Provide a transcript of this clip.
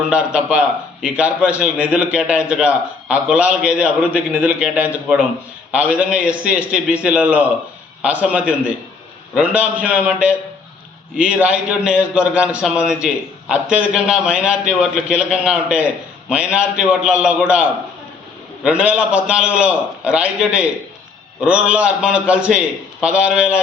ఉన్నారు తప్ప ఈ కార్పొరేషన్లకు నిధులు కేటాయించక ఆ కులాలకు ఏది అభివృద్ధికి నిధులు కేటాయించకపోవడం, ఆ విధంగా ఎస్సీ, ఎస్టీ, బీసీలలో అసమ్మతి ఉంది. రెండో అంశం ఏమంటే ఈ రాయచోటి నియోజకవర్గానికి సంబంధించి అత్యధికంగా మైనార్టీ ఓట్లు కీలకంగా ఉంటే మైనార్టీ ఓట్లలో కూడా 2014లో రాయచోటి రూరల్ అర్బన్ కలిసి 16,000.